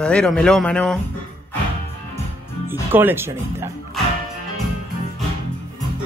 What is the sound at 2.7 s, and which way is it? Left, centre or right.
Speech, centre.